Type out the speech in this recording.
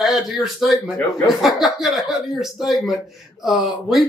Add to your statement. Go for it. I'm going to add to your statement. We